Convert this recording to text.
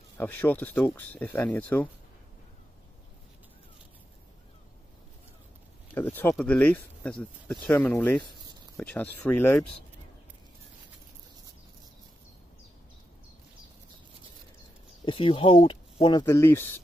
Have shorter stalks, if any at all. At the top of the leaf, there's the terminal leaf, which has three lobes. If you hold one of the leaves